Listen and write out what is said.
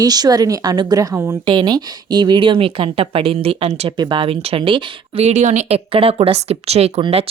ఈశ్వరుని అనుగ్రహం ఉంటేనే ఈ వీడియో మీ కంట పడింది అని చెప్పి భావించండి. వీడియోని ఎక్కడా కూడా స్కిప్ చేయకుండా.